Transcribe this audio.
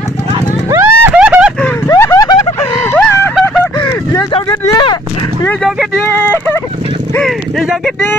Ye joget ye. Ye joget ye. Ye joget ye.